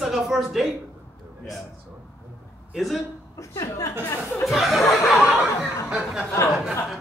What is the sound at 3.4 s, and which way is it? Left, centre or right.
Speech, left.